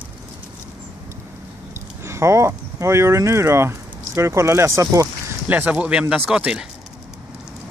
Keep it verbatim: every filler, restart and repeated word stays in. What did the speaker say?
Ja, vad gör du nu då? Ska du kolla läsa på, läsa på vem den ska till?